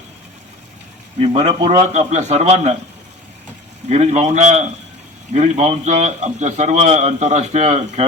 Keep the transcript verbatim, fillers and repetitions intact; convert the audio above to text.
मी मनपूर्वक आपल्या सर्वांना, गिरीश भाऊंना, गिरीश भाऊंचं आमच्या सर्व आंतरराष्ट्रीय खेळ.